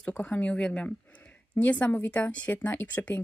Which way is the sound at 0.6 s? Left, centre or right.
Centre.